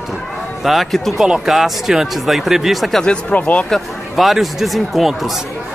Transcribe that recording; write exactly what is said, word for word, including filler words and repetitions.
Tá? Que tu colocaste antes da entrevista, que às vezes provoca vários desencontros.